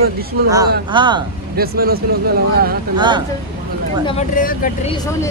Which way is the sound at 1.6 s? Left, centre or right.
Right.